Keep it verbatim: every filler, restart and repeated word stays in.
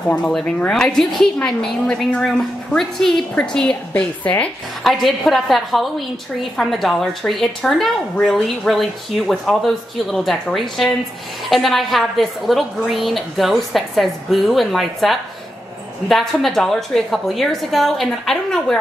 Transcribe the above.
Formal living room. I do keep my main living room pretty, pretty basic. I did put up that Halloween tree from the Dollar Tree. It turned out really, really cute with all those cute little decorations. And then I have this little green ghost that says boo and lights up. That's from the Dollar Tree a couple years ago. And then I don't know where